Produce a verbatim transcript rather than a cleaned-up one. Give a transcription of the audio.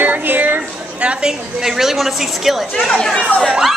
Here, and I think they really want to see Skillet. Yeah.